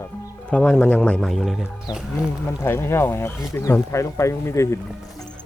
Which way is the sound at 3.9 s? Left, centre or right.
Left.